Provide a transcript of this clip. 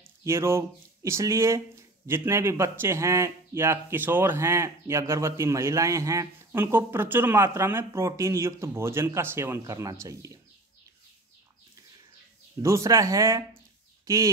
ये रोग। इसलिए जितने भी बच्चे हैं या किशोर हैं या गर्भवती महिलाएं हैं, उनको प्रचुर मात्रा में प्रोटीन युक्त भोजन का सेवन करना चाहिए। दूसरा है कि